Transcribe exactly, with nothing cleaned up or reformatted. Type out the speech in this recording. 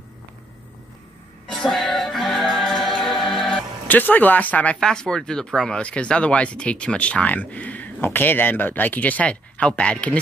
Just like last time, I fast-forwarded through the promos, because otherwise it'd take too much time. Okay then, but like you just said, how bad can this